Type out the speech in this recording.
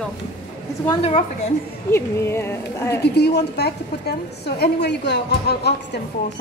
It's wander off again. Yeah. Do you want a bag to put them? So anywhere you go, I'll ask them for.